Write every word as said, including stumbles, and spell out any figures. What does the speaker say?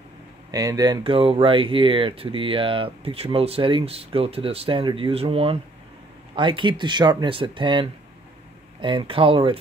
And then go right here to the uh, picture mode settings, go to the standard user one. I keep the sharpness at ten and color at